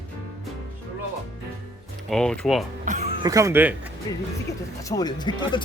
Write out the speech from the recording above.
일로 와봐. 어, 좋아. 그렇게 하면 돼. 이 새끼 계속 다쳐버리는데.